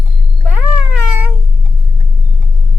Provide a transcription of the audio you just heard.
Bye.